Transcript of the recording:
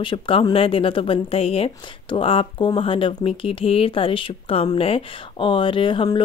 शुभकामनाएं देना तो बनता ही है। तो आपको महानवमी की ढेर सारी शुभकामनाएं। और हम लोग।